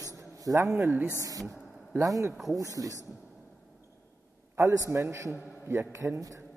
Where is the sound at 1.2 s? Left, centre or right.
Right.